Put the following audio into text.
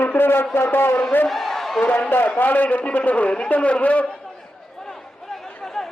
உத்திரராஜ் சார்பாக வழங்கும் ஒரு அண்டா. காலை வெற்றி பெற்றது. ரிட்டன் வருது.